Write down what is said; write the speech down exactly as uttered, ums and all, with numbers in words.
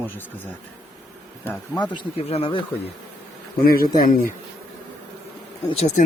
Можу сказати. Так, маточники вже на виході. Вони вже темні. Частина.